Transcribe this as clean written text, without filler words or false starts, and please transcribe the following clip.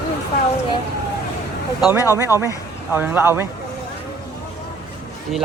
เศร้าเลย เอาไหมเอาไหมเอาไหมเอาอย่างละเอาไหม